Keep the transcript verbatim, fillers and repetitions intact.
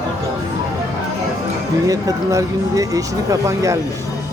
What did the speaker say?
Dünya Kadınlar Günü diye eşini kapan gelmiş.